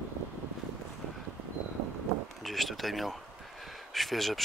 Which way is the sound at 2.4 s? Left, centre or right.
Centre.